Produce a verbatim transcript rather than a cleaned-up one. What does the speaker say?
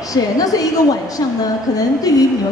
是，那所以一个晚上呢，可能对于你们。